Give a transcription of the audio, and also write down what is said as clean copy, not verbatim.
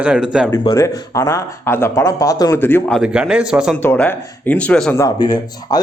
எடுத்தேன் அப்படிம்பாரு. ஆனால் அந்த படம் பார்த்தவங்களுக்கு தெரியும் அது கணேஷ் வசந்தோட இன்ஸ்பிரேஷன் தான் அப்படின்னு.